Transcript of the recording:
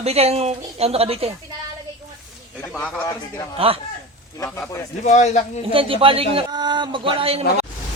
Cavite, ano Cavite? Eh, di makaka-atras din. Ha? Di ba, ilak niyo. Hindi, di baling na magwala yan.